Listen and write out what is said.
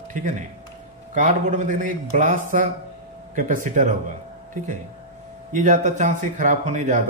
ठीक है नहीं। कार्डबोर्ड में देखना एक बड़ा सा कैपेसिटर होगा, ठीक है। ये ज़्यादा चांस है खराब होने ज़्यादा।